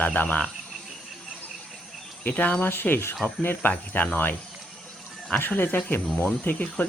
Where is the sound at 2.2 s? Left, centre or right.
Left.